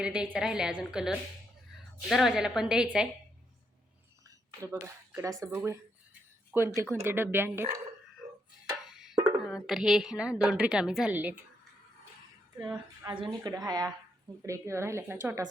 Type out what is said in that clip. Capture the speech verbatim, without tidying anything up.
द्यायचा राहिला आहे अजून कलर, दरवाजाला पण द्यायचा आहे. तर बघा इकडं असं बघूया कोणते कोणते डबे आणलेत. अं, तर हे ना दोन रिकामे झालेले आहेत. तर अजून इकडं हाया इकडे एक राहिला ना छोटासा.